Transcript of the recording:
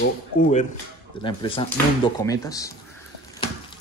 Uber de la empresa Mundo Cometas.